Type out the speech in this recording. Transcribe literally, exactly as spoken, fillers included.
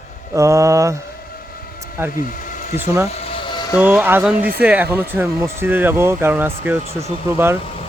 আর কি কিছু না। তো আজান দিছে, এখন হচ্ছে মসজিদে যাব, কারণ আজকে হচ্ছে শুক্রবার।